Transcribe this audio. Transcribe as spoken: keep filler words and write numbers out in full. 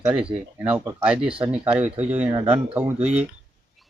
કરે છે એના ઉપર કાયદેસરની કાર્યવાહી થવી જોઈએ, એના દંડ થવું જોઈએ.